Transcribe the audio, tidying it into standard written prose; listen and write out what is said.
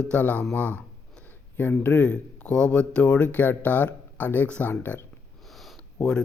துன்புறுத்தலாமா என்று கோபத்தோடு கேட்டார் அலெக்சாண்டர். ஒரு.